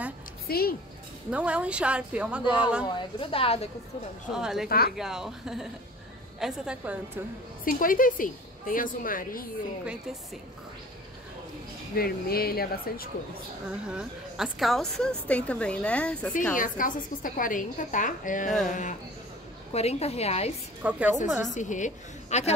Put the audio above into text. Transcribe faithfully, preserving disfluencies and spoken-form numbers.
Sim. Não é um encharpe, é uma gola. Não, ó, é grudada, costurada junto, Olha que tá? legal. Essa tá quanto? cinquenta e cinco. Tem azul marinho. cinquenta e cinco. Vermelha, bastante cores. Uhum. As calças tem também, né? Essas calças. Sim, As calças custam quarenta, tá? É, ah. quarenta reais. Essas Qualquer uma? De cirrê. Aquela